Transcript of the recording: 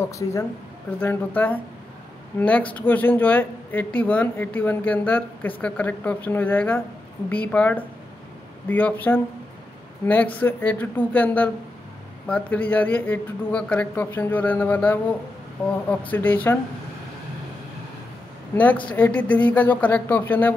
Oxygen present होता है। Next question जो है 81 के अंदर किसका करेक्ट ऑप्शन हो जाएगा? B part, B option. Next 82 के अंदर बात करी जा रही है, 82 का करेक्ट ऑप्शन जो रहने वाला है वो ऑक्सीडेशन। नेक्स्ट 83 का जो करेक्ट ऑप्शन है।